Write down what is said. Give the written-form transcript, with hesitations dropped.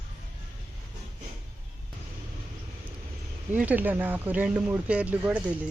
వీటిల్లో నాకు 2-3 పేర్లు కూడా తెలియదు.